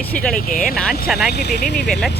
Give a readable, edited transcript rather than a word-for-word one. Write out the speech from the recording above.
ವಿದೇಶಿಗಳಿಗೆ ನಾನು ಚೆನ್ನಾಗಿದ್ದೀನಿ, ನೀವೆಲ್ಲ.